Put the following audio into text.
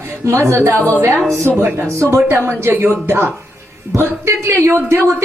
मज दावव्या सुभटा. सुभटा म्हणजे योद्धा. भक्तीतले योद्धे होते.